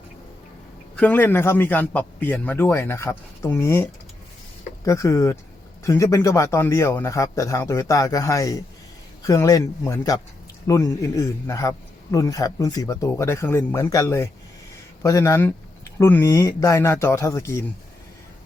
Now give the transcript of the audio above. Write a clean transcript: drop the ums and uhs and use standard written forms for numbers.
เครื่องเล่นนะครับมีการปรับเปลี่ยนมาด้วยนะครับ ตรงนี้ ก็คือถึงจะเป็นกระบะตอนเดียวนะครับ แต่ทาง Toyota ก็ให้ เครื่องเล่นเหมือนกับรุ่นอื่นๆนะครับ รุ่นแคปรุ่น4ประตูก็ได้เครื่องเล่นเหมือนกันเลย เพราะฉะนั้นรุ่นนี้ได้หน้าจอทัชสกรีน